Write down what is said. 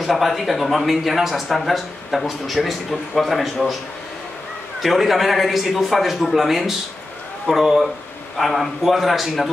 De pati que normalment hi ha als estàndards de construcció d'institut 4+2. Teòricament aquest institut fa desdoblaments, però amb quatre assignatures.